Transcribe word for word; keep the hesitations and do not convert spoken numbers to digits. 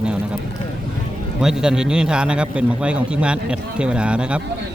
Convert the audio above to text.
แนวนะครับ ไว้ที่ท่านเห็นอยู่ในฐานนะครับ เป็นบั้งไฟของทีมงานแอดเทวดานะครับ